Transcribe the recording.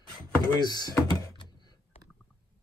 With